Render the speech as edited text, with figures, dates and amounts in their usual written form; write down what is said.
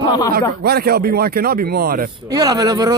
Guarda che Obi-Wan Kenobi muore. Io la vedo.